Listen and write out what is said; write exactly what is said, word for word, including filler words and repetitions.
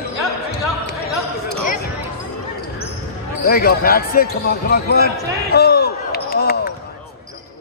There you go, Paxton. Come on, come on, come on. Oh, oh.